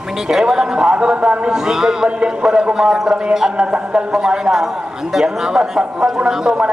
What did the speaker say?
కేవలం భాగవతాన్ని శ్రీకైవల్యం కొరకు మాత్రమే అన్న సంకల్పం ఆయన ఎంత సత్వగుణంతో మన.